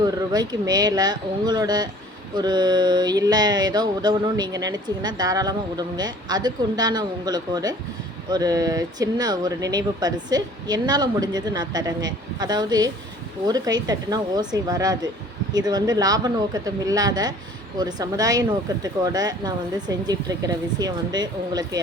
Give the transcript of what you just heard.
ரூபாய்க்கு மேலே உங்களோட ஒரு இல்லை ஏதோ உதவணும்னு நீங்கள் நினச்சிங்கன்னா தாராளமாக உதவுங்க. அதுக்கு உண்டான உங்களுக்கு ஒரு ஒரு சின்ன ஒரு நினைவு பரிசு என்னால் முடிஞ்சது நான் தரேங்க. அதாவது ஒரு கை தட்டுனா ஓசை வராது. இது வந்து லாப நோக்கத்தும் இல்லாத ஒரு சமுதாய நோக்கத்துக்கோட நான் வந்து செஞ்சிட்ருக்கிற விஷயம் வந்து உங்களுக்கு.